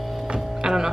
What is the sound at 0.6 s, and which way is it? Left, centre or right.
Music, centre.